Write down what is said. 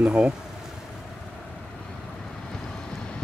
The hole.